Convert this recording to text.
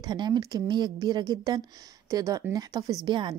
هنعمل كمية كبيرة جدا تقدر نحتفظ بيها.